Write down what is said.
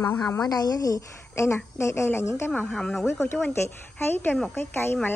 Màu hồng ở đây thì đây nè, đây là những cái màu hồng nè quý cô chú anh chị. Thấy trên một cái cây mà.